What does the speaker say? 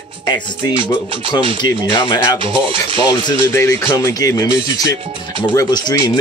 Ask Steve, come and get me. I'm an alcoholic. Ballin' to the day they come and get me. Miss you trip. I'm a rebel street.